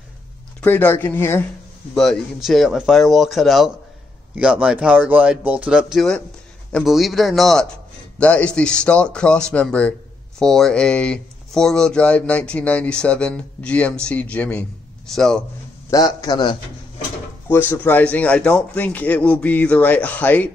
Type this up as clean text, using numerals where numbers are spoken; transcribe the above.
It's pretty dark in here, but you can see I got my firewall cut out. You got my Powerglide bolted up to it. And believe it or not, that is the stock cross member for a four-wheel drive 1997 GMC Jimmy. So that kind of was surprising. I don't think it will be the right height.